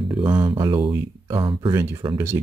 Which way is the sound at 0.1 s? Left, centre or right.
Centre.